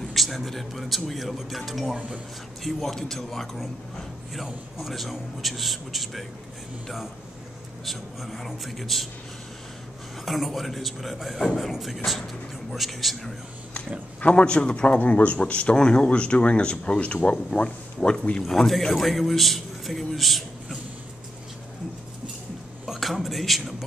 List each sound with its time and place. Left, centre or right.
0.1 s a man's voice: centre
7.8 s a man's voice: centre
10.2 s a man's voice: centre
14.2 s a man's voice: left
18.4 s a man's voice: centre
22.8 s speech: centre